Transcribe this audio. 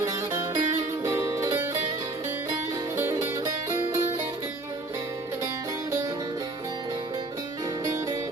(no speech)